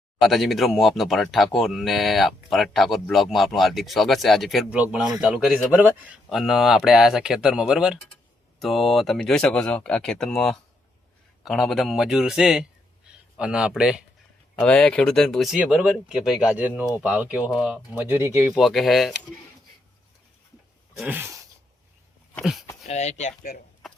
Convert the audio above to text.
માતાજી મિત્રો, હું આપનો ભરત ઠાકોર ને ભરત ઠાકોર બ્લોગમાં આપનું હાર્દિક સ્વાગત છે. આજે ફેર બ્લોગ બનાવવાનું ચાલુ કરી છે, બરાબર? અને આપણે આવ્યા છે ખેતરમાં, બરાબર? તો તમે જોઈ શકો છો કે આ ખેતરમાં ઘણા બધા મજૂર છે અને આપણે હવે ખેડૂતોને પૂછીએ, બરાબર, કે ભાઈ ગાજરનો ભાવ કેવો હોય, મજૂરી કેવી પોકે છે. ટ્રેક્ટર.